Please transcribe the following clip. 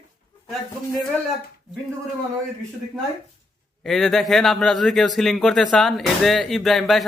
একদম লেভেল, এক বিন্দু পরিমাণ এদিক সেদিক নাই। এই যে দেখেন, আপনারা যদি কেউ সিলিং করতে চান, এই যে ইব্রাহিম ভাই।